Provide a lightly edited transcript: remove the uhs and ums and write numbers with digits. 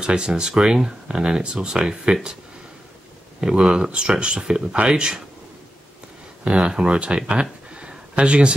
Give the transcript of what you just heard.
Rotating the screen, and then it's also fit, it will stretch to fit the page, and then I can rotate back. As you can see,